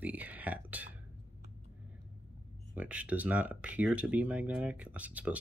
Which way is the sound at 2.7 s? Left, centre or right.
Centre.